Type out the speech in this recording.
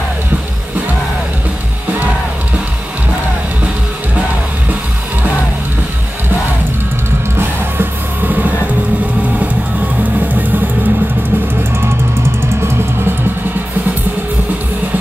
(no speech)